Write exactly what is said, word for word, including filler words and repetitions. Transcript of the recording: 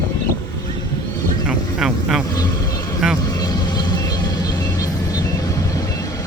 เอาเอาเอา เอา